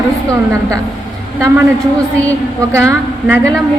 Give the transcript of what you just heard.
అరుస్తోందంట. తమను చూసి ఒక నగల.